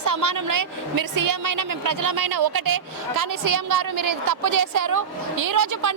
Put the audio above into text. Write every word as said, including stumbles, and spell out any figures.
సమానంలో. మీరు సీఎం అయినా మేము ప్రజలమైనా ఒకటే. కానీ సీఎం గారు, మీరు ఇది తప్పు చేశారు. ఈ రోజు.